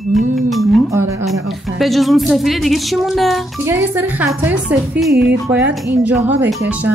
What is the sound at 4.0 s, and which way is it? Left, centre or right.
Speech, right.